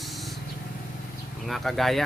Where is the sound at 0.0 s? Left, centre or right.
Centre.